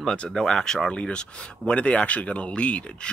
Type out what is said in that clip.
Months of no action. Our leaders, when are they actually going to lead?